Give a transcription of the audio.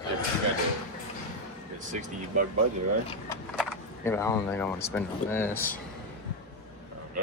Yeah, but you got the $60 budget, right? Yeah, but I don't think I want to spend on this.